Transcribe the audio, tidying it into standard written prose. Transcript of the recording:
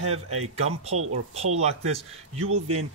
Have a gum pole or a pole like this, you will then